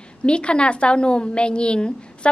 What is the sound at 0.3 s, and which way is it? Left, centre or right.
A woman's voice, left.